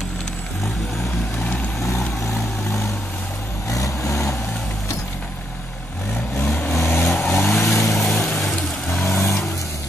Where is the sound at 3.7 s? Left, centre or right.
Left.